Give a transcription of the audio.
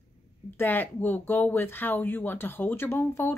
that will go with how you want to hold your bone folder.